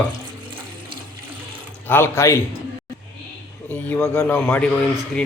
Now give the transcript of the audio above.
All coil. ಇವಾಗ ನಾವು ಮಾಡಿರೋ ಸ್ಕ್ರೀನ್.